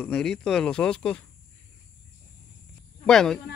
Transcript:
Negrito de los Oscos. Bueno.